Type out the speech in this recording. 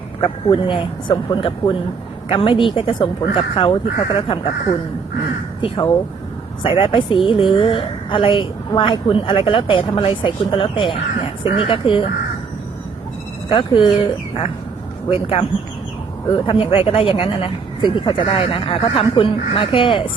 กับคุณไง ส่งผลกับคุณ กรรมไม่ดีก็จะส่งผลกับเขาที่เขากระทำกับคุณที่เขาใส่ร้ายป้ายสีหรืออะไรว่าให้คุณอะไรก็แล้วแต่ทำอะไรใส่คุณก็แล้วแต่เนี่ย สิ่งนี้ก็คืออ่ะเวรกรรม เออทำอย่างไรก็ได้อย่างนั้นนะสิ่งที่เขาจะได้นะเขาทำคุณมาแค่